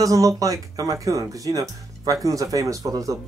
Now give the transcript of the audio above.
Doesn't look like a raccoon, because you know, raccoons are famous for the little